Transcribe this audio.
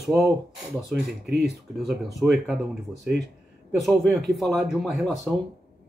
Pessoal, saudações em Cristo, que Deus abençoe cada um de vocês. Pessoal, venho aqui falar de uma relação